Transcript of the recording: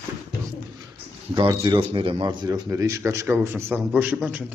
Գարձիրովները, մարձիրովները, իշկա չկա, ոչ սաղ ոչ մի բան չեն։